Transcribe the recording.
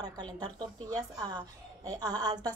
Para calentar tortillas a altas.